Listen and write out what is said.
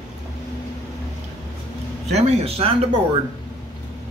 Sammy, it's time to board.